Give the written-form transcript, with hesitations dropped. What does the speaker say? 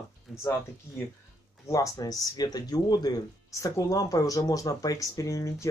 За такие классные светодиоды. С такой лампой уже можно поэкспериментировать.